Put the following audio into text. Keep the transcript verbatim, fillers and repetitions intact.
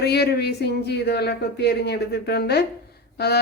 ചെറിയൊരു പീസ് ഇഞ്ചി ഇതുപോലെ കൊത്തി അരിഞ്ഞെടുത്തിട്ടുണ്ട്. അത്.